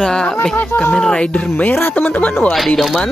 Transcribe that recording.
Kamen Rider merah teman-teman. Wadidaw, mantap.